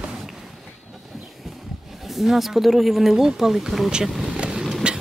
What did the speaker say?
У нас по дорозі вони лопали, коротше.